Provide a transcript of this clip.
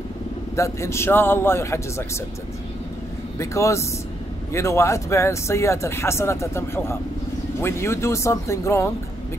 That inshallah your Hajj is accepted. Because, you know, وَأَتْبِعِ السَّيِّئَةَ الْحَسَنَةَ تَمْحُهَا. When you do something wrong,